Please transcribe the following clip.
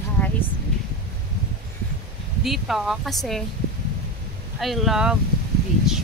Guys, dito kasi I love beach.